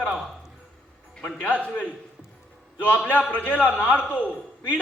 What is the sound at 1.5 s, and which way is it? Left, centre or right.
Speech, left.